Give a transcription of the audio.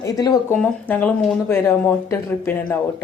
ഇതിൽ വെക്കുമ്പോൾ ഞങ്ങൾ 3 പേരാകുമ്പോൾ ഒറ്റ ട്രിപ്പിന് ഉണ്ടാവും കേട്ടോ.